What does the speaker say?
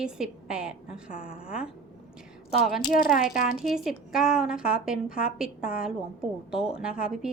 18 นะคะ ต่อกันที่รายการที่ 19 นะคะ เป็นพระปิดตาหลวงปู่โต๊ะนะคะพี่ๆ